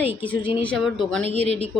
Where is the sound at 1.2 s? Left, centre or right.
Right.